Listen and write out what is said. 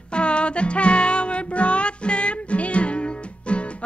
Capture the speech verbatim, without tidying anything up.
Oh, the tower brought them in.